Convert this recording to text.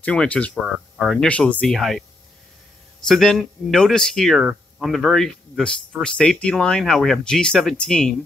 2 inches for our initial Z height. So then notice here on this first safety line how we have G17.